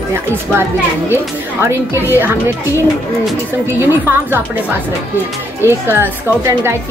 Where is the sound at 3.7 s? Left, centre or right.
Right.